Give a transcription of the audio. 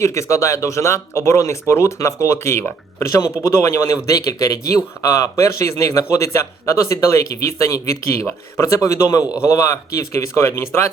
Скільки складає довжина оборонних споруд навколо Києва? Причому побудовані вони в декілька рядів, а перший з них знаходиться на досить далекій відстані від Києва. Про це повідомив голова Київської військової адміністрації.